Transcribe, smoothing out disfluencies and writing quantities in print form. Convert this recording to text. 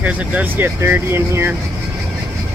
Because it does get dirty in here.